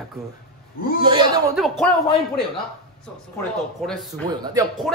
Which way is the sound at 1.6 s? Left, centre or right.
Centre.